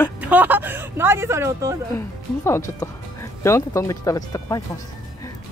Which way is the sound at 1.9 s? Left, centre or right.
Centre.